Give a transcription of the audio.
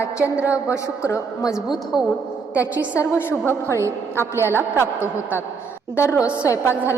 चंद्र व शुक्र मजबूत होऊन त्याची सर्व शुभ फळे आपल्याला प्राप्त होतात. दररोज स्वयंपाक झाल्या.